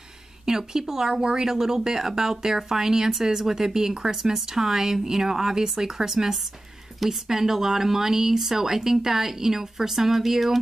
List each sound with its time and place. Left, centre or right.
0.5 s speech: centre